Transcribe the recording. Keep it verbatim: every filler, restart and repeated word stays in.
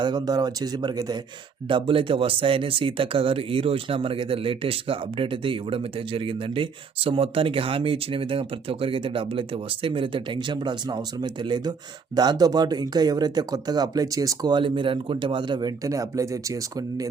పథకం ద్వారా వచ్చేసి మనకైతే డబ్బులు అయితే వస్తాయని సీతక్క గారు ఈ రోజున మనకైతే లేటెస్ట్గా అప్డేట్ అయితే ఇవ్వడం అయితే జరిగిందండి. సో మొత్తానికి హామీ ఇచ్చిన విధంగా ప్రతి ఒక్కరికి అయితే డబ్బులు అయితే వస్తాయి. మీరైతే టెన్షన్ పడాల్సిన అవసరం అయితే లేదు. దాంతోపాటు ఇంకా ఎవరైతే కొత్తగా అప్లై చేసుకోవాలి మీరు అనుకుంటే మాత్రం వెంటనే అప్లై అయితే చేసుకోండి.